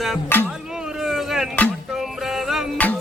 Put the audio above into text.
பால்முருகன் ஓட்டும் ரதம்.